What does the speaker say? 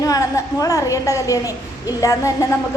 ആണെന്ന് മോൾ അറിയണ്ട കല്യാണി. ഇല്ലാന്ന് തന്നെ നമുക്ക്.